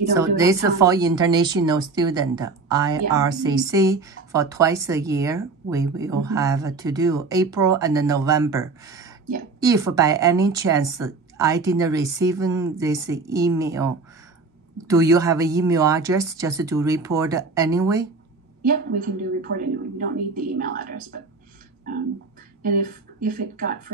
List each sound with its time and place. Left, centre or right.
0.4 s a woman's voice: centre
18.6 s a woman's voice: right
22.6 s a woman's voice: right